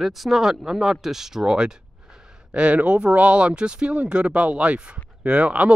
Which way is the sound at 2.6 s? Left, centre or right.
Right.